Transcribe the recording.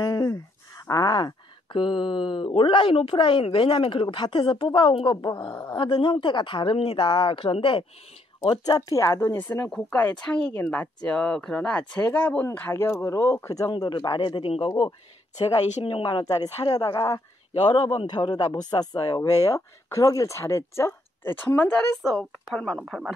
아, 그 온라인 오프라인, 왜냐면 그리고 밭에서 뽑아온 거 모든 형태가 다릅니다. 그런데 어차피 아도니스는 고가의 창이긴 맞죠. 그러나 제가 본 가격으로 그 정도를 말해드린 거고, 제가 26만원짜리 사려다가 여러 번 벼르다 못 샀어요. 왜요? 그러길 잘했죠? 네, 천만 잘했어. 8만원, 8만원.